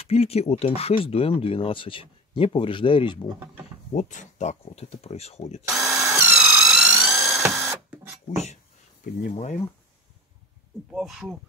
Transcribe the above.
Шпильки от М6 до М12, не повреждая резьбу. Вот так вот это происходит. Кусь. Поднимаем упавшую.